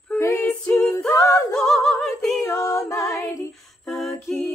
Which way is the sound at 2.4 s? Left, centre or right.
Left.